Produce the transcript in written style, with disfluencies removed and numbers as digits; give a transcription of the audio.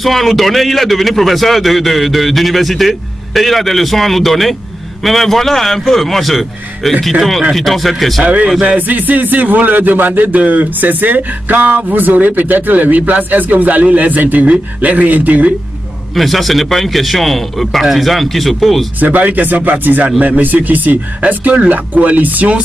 À nous donner. Il est devenu professeur d'université et il a des leçons à nous donner. Mais voilà un peu, moi, quittons cette question. Ah oui, mais si vous le demandez de cesser, quand vous aurez peut-être les 8 places, est-ce que vous allez les intégrer, les réintégrer? Mais ça, ce n'est pas une question partisane qui se pose. Ce n'est pas une question partisane, mais monsieur Kissi, est-ce que la coalition